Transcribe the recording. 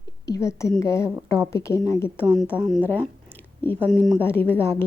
ಇವತ್ತಿನ ಟಾಪಿಕ್ ಏನಾಗಿತ್ತು ಅಂತ ಅಂದರೆ, ಇವಾಗ ನಿಮ್ಗೆ ಅರಿವಿಗಾಗಲೇ.